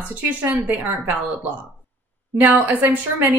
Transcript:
Constitution, they aren't valid law. Now, as I'm sure many